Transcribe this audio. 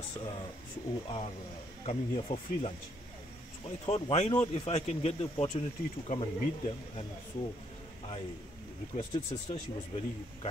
Who are coming here for free lunch. So I thought, why not if I can get the opportunity to come and meet them? And so I requested sister. She was very kind.